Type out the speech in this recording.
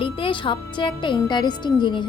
বাড়িতে সবচেয়ে একটা ইন্টারেস্টিং জিনিস।